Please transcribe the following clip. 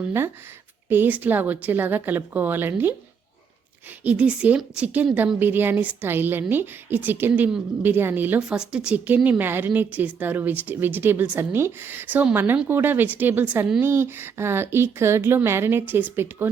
Paste లాగా వచ్చేలాగా కలుపుకోవాలండి. ఇది same chicken dum biryani style అండి. ఈ చికెన్ దమ్ బిర్యానీలో ఫస్ట్ చికెన్ని మ్యారినేట్ చేస్తారు వెజిటేబుల్స్ అన్నీ. సో మనం కూడా వెజిటేబుల్స్ అన్నీ ఈ కర్డ్లో మ్యారినేట్ చేసి పెట్టుకొని.